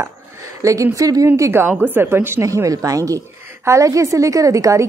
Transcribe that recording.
लेकिन फिर भी उनके गांव को सरपंच नहीं मिल पाएंगे। हालांकि इसे लेकर अधिकारी।